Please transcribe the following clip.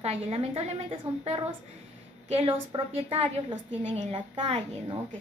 Calle. Lamentablemente son perros que los propietarios los tienen en la calle, ¿no? Que